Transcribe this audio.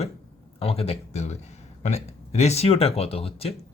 আমাকে দেখতে হবে, মানে রেশিওটা কত হচ্ছে।